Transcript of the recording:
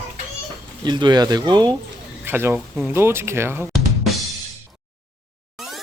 일도 해야 되고 가정도 지켜야 하고.